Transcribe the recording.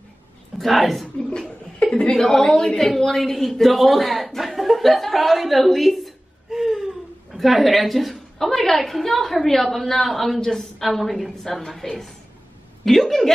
Guys. The only thing wanting to eat this. That's probably the least. Guys, I just. Oh my god, can y'all hurry up? I want to get this out of my face. You can get.